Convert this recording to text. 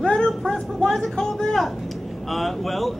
Letterpress, but why is it called that? Well,